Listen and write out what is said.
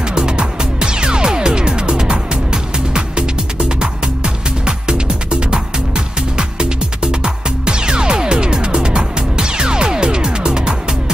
(no speech)